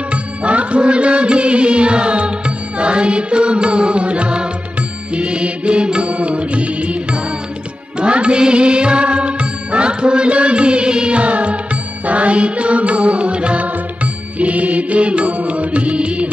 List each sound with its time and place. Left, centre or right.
0.1 s music: right